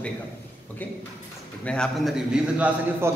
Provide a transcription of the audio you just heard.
Pick up. Okay? It may happen that you leave the class and you forget.